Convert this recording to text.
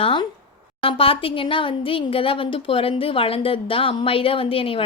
நான் பார்த்தீங்கன்னா வந்து இங்கே தான் வந்து பிறந்து வளர்ந்தது தான். அம்மாயி தான் வந்து என்னை.